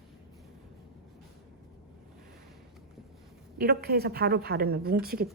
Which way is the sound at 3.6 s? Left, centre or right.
Right.